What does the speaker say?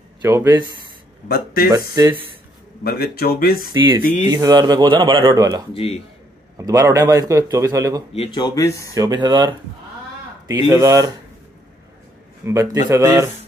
24, 32, 32, बल्कि 24, 30, 30,000 रुपये को था ना बड़ा डॉट वाला। जी। अब दोबारा उठाएं भाई इसको, 24 वाले को। ये 24, 24,000, 30,000, 32,000।